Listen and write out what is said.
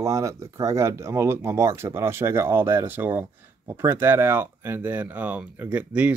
Line up the I'm gonna look my marks up and I'll show you all that. So I'll print that out and then I'll get these.